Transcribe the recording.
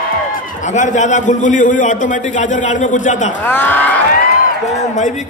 अगर ज्यादा गुलगुली हुई, ऑटोमेटिक गाजर गाड़ में घुस जाता। तो मैं भी।